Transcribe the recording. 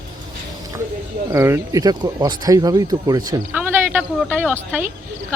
এটা অস্থায়ীভাবেই তো করেছেন? আমাদের এটা পুরোটাই অস্থায়ী।